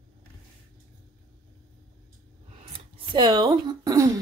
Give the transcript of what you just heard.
So.